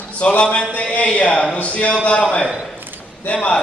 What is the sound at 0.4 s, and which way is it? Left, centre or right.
A man's voice, left.